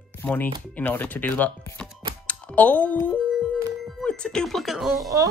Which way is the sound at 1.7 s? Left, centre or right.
Left.